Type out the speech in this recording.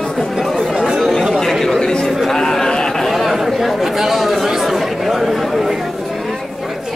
Quiere que lo acaricie. Acá al lado del maestro.